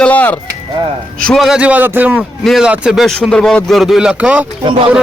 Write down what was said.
জেলার সুয়াগাজী বাজার থেকে নিয়ে যাচ্ছে বেশ সুন্দর বলদ গরু 2 লক্ষ।